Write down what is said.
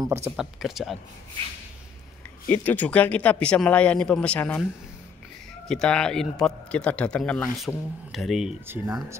Mempercepat pekerjaan. Itu juga kita bisa melayani pemesanan. Kita import, kita datangkan langsung dari Cina.